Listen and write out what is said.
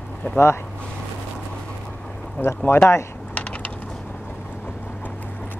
Tuyệt vời. Giật mỏi tay.